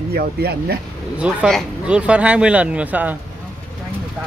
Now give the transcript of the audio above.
Nhiều tiền nhé. Rút phát 20 lần mà sợ.